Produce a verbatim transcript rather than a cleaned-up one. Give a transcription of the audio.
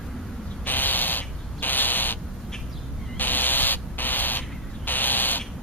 (no speech)